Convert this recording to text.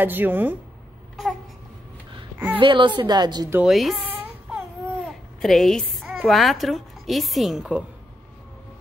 1, velocidade 2, 3, 4 e 5.